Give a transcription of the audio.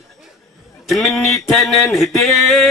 تمنيت أنا نهدي.